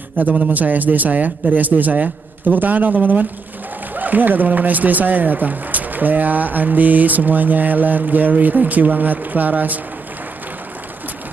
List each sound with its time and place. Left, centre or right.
0.2 s speech: right